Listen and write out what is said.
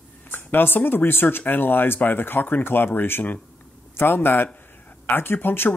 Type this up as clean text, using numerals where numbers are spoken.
Now, some of the research analyzed by the Cochrane Collaboration found that acupuncture